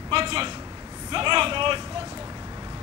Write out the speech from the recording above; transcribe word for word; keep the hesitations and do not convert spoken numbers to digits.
Baczność! Za mną!